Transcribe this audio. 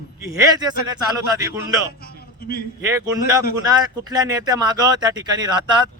की हे जे सगळे चालवतात हे गुंड, हे गुंड कुठल्या नेत्या मागं त्या ठिकाणी राहतात.